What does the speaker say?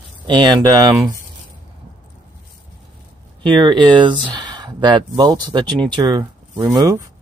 And here is that bolt that you need to remove.